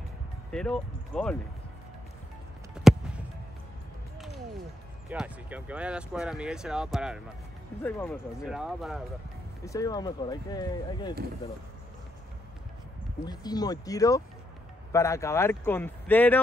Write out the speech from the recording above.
0 goles. ¿Qué va? Si es que aunque vaya a la escuadra Miguel se la va a parar, hermano. Esa iba mejor, mira. Se la va a parar, bro. Esa iba mejor, hay que decírtelo. Último tiro para acabar con 0.